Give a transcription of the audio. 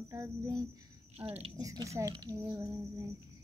Green और इसके side पे ये वाला ग्रीन।